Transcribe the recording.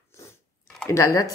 In der